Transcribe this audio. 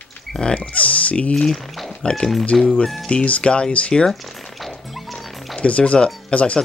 Alright, let's see what I can do with these guys here. Because there's a, as I said,